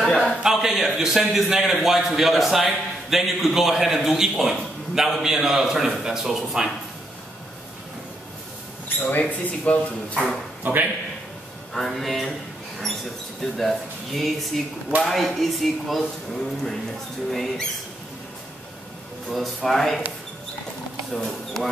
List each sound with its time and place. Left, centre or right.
0.0 s a sound: centre
0.4 s a man's voice: centre
8.8 s mouse: left
9.7 s speech: left
10.6 s a man's voice: right
11.7 s a man's voice: centre
13.4 s a man's voice: centre
19.3 s a man's voice: centre
21.1 s speech: centre